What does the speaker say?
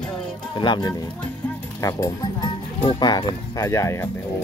เพิ่นลำอยู่นี่ ครับผม โอ้ ปลาเพิ่น ปลาใหญ่ครับเนี่ย โอ้